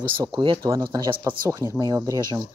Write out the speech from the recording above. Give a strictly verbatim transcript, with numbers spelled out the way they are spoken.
Высокую эту, она сейчас подсохнет, мы ее обрежем.